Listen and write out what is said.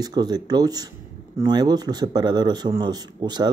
Discos de clutch nuevos, los separadores son los usados.